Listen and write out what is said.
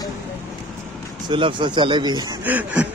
सुलभ शौचालय भी।